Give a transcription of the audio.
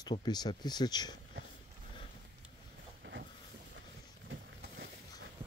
150 тысяч.